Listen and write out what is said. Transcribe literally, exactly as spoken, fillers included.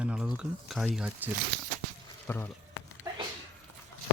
அளவுக்கு காய் காய்ச்சிருக்கு, பரவாயில்ல.